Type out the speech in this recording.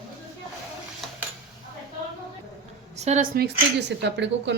સરસ મિક્સ થઈ ગયું છે, તો આપણે કુકર.